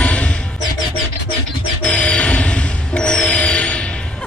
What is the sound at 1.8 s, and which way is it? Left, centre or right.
Music, left.